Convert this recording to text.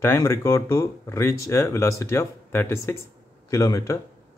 Time required to reach a velocity of 36 km.